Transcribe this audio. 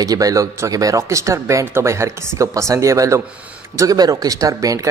कि भाई लोग जो कि भाई रॉकस्टार बैंड तो भाई हर किसी को पसंद ही है भाई लोग, जो कि भाई रॉकस्टार बैंड का।